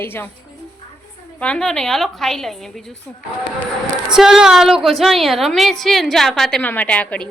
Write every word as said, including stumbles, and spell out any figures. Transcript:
લઈ જાઉં, વાંધો નહીં. હાલો, ખાઈ લઈએ, બીજું શું. ચલો, આ લોકો જો અહીંયા રમે છે ને. જા, ફાતેમા માટે આ કડી.